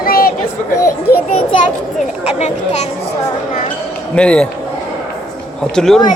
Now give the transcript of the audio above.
Oraya biz gidecektik emekten sonra. Nereye? Hatırlıyorum.